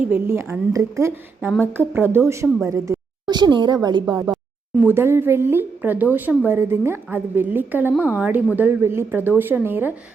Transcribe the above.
வெள்ளி அன்றுக்கு நமக்கு பிரதோஷம் வருது. பிரதோஷ நேர வழிபாடு. முதல் வெள்ளி பிரதோஷம் வருதுங்க. அது வெள்ளிக்கிழமை ஆடி முதல் வெள்ளி பிரதோஷ நேர.